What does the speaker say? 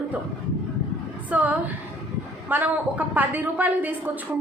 So మనం ఒక 10 రూపాయలు తీసుకొచ్చుకుంటే.